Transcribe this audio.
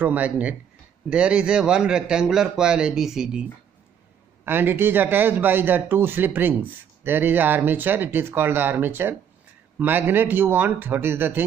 Electromagnet. There is a one rectangular coil ABCD and it is attached by the two slip rings. There is armature, it is called the armature. Magnet you want, what is the thing?